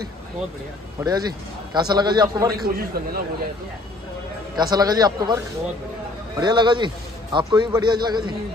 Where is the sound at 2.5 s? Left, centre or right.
Right.